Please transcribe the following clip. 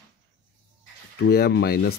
2m minus.